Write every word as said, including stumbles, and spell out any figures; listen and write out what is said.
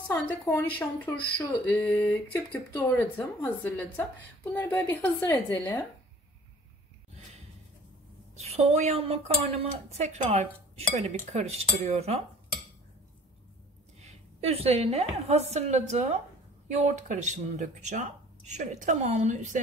Tane de kornişon turşu e, küp küp doğradım, hazırladım. Bunları böyle bir hazır edelim. Soğuyan makarnamı tekrar şöyle bir karıştırıyorum. Üzerine hazırladığım yoğurt karışımını dökeceğim. Şöyle tamamını üzerine.